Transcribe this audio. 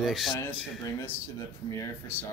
Our plan is to bring this to the premiere for Star.